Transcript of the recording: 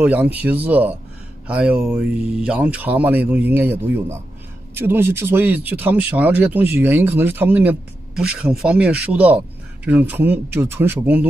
羊蹄子，还有羊肠嘛，那些东西应该也都有呢。这个东西之所以就他们想要这些东西，原因可能是他们那边不是很方便收到这种纯手工东。